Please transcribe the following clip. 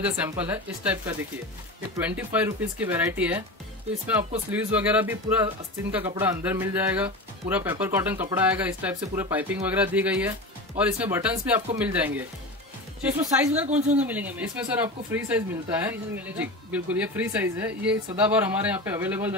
Sample है इस type का, देखिए ये 25 रुपीज की वैरायटी है। तो इसमें आपको स्लीव्स वगैरह भी पूरा आस्तीन का कपड़ा अंदर मिल जाएगा, पूरा पेपर कॉटन कपड़ा आएगा, इस टाइप से पूरा पाइपिंग वगैरह दी गई है और इसमें बटन्स भी आपको मिल जाएंगे। तो इसमें साइज वगैरह कौन से कौन से मिलेंगे हमें? इसमें सर आपको फ्री साइज मिलता है। फ्री साइज मिलेगा। जी बिल्कुल, ये फ्री साइज है, ये सदाबहार हमारे यहाँ पे अवेलेबल।